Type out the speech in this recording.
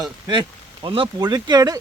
ഒന്ന് പുഴുക്കേട്.